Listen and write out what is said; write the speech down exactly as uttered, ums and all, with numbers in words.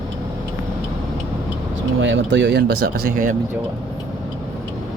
So mamaya matuyo yan, basa kasi kaya medyo.